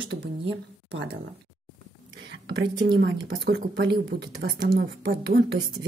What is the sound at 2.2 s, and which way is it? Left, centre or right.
Whispering, right.